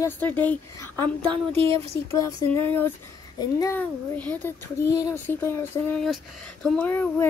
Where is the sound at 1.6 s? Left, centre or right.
Centre.